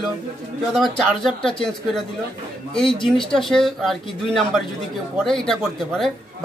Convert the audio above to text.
কেউ আবার চার্জারটা চেঞ্জ করে দিল। এই জিনিসটা সে আর কি 2 নাম্বারে যদি কেউ করে এটা করতে পারে।